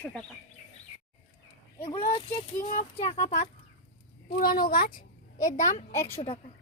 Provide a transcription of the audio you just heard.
100 টাকা। এগুলো হচ্ছে কিং অফ চাকাপাত, পুরানো গাছ, এর দাম 100 টাকা।